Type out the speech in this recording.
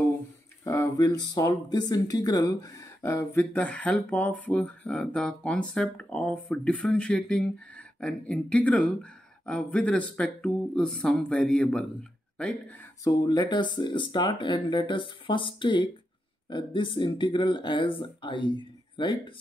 We'll solve this integral with the help of the concept of differentiating an integral with respect to some variable, right? So let us start and let us first take this integral as I, right?